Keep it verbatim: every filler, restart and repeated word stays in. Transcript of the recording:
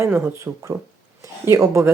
Цукру. І обов'язково.